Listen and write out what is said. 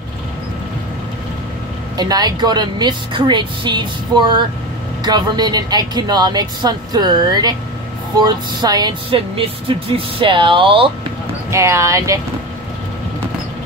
And I go to Miss Carizzi's for government and economics on third, fourth science and Mr. Dussel, and.